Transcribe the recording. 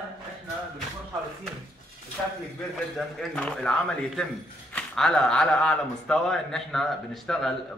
إحنا بنكون حريصين بشكل كبير جدا انه العمل يتم على أعلى مستوى، ان إحنا بنشتغل.